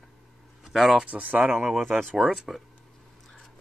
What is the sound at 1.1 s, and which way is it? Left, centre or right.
Speech, right.